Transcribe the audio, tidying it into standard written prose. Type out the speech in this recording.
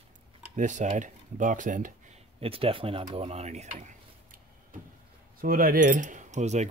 This side, the box end, it's definitely not going on anything. So what I did was I